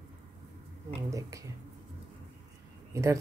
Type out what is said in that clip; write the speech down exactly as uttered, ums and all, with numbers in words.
देखिए इधर।